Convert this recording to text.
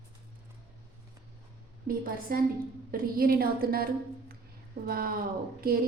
మీ person reunion అవుతున్నారు. Wow!